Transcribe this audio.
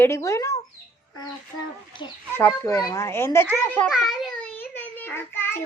ఏడికి పోయినావు? షాప్కి పోయినావా? ఏం తెచ్చినావు షాప్?